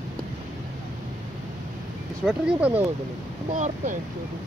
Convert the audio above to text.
Sweater क्यों पहना हुआ तूने? मार।